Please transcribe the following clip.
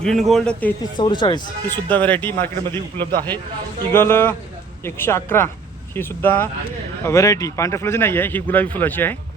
Green gold 3344 ही सुद्धा variety मार्केटमध्ये उपलब्ध आहे. इगल 111 ही सुद्धा व्हेरायटी पांढऱ्या फुलाची नाही आहे, ही गुलाबी फुलाची आहे.